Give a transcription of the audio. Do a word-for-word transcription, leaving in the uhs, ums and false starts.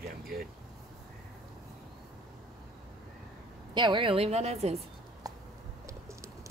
Damn good. Yeah, we're gonna leave that as is.